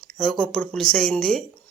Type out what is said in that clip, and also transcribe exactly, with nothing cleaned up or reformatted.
అది ఒకప్పుడు పులుసు అయింది.